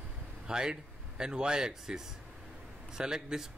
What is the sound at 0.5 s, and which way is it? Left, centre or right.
Speech, centre.